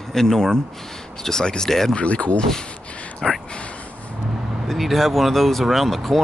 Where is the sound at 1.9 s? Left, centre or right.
Left.